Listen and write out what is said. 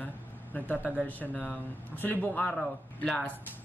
Nagtatagal siya ng, actually buong araw. Last.